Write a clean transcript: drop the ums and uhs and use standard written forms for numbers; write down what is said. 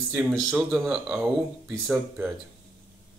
Системе Шелдона АУ-55.